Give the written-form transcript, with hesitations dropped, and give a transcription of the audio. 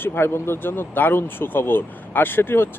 ভাই বোনদের জন্য দারুণ সুখবর। আর সেটি হচ্ছে